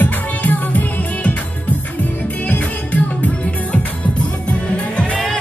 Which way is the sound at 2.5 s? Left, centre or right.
Left.